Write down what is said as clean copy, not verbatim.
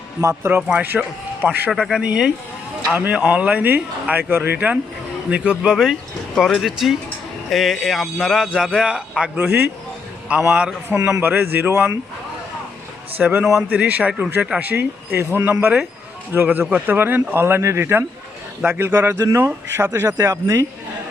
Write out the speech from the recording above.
মাত্র 500 টাকা নিয়েই আমি অনলাইনে আয়কর রিটার্ন নিখুঁতভাবেই করে দিচ্ছি। আপনারা যারা আগ্রহী, আমার ফোন নম্বরে 01713605980, এই ফোন নম্বরে যোগাযোগ করতে পারেন অনলাইনে রিটার্ন দাখিল করার জন্য। সাথে সাথে আপনি।